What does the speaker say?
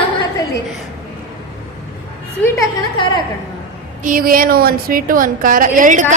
ಮಾತಲ್ಲಿ ಸ್ವೀಟ್ ಹಾಕೋಣ, ಖಾರ ಹಾಕೋಣ? ಈಗ ಏನು, ಒಂದು ಸ್ವೀಟು, ಒಂದು ಖಾರ, ಎರಡು.